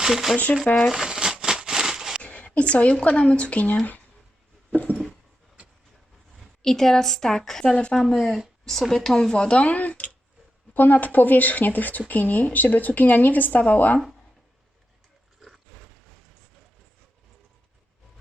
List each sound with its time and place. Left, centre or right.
0.0 s speech: centre
0.6 s speech: left
0.9 s crumpling: centre
2.2 s speech: left
6.6 s a woman's voice: centre; by 14.0 s left